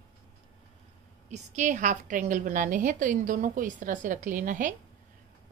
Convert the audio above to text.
इसके half triangle बनाने हैं, तो इन दोनों को इस तरह से रख लेना है।